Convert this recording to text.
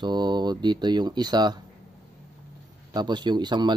So dito yung isa, tapos yung isang